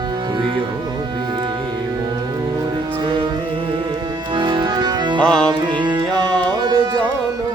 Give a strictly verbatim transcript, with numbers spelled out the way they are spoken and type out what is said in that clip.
তুই হবি মোর ছেলে। আমি আর জন।